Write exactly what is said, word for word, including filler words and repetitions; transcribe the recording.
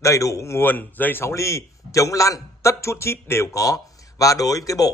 Đầy đủ nguồn, dây sáu ly, chống lăn, tất chút chít đều có. Và đối với cái bộ.